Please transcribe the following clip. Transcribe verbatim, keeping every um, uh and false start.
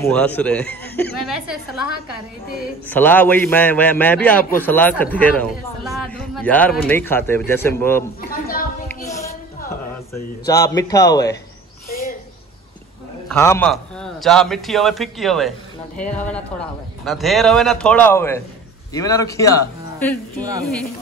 मुँह हंस रहे। मैं वैसे सलाह कर रही थी। सलाह वही मैं मैं, मैं भी आपको सलाह कर दे रहा हूँ। सलाह दो। यार वो नहीं खाते जैसे वो हाँ सही है। चाय मिठा हुआ है। हाँ माँ, चाय मिठी होवे फिक्की होवे? ना ढेर होवे ना थोड़ा होवे। ना ढेर होवे ना थोड़ा होवे, इवें ना रुकिया।